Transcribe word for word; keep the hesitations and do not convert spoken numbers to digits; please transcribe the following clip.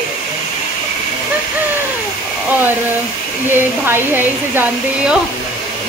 और ये भाई है, इसे जानते ही हो।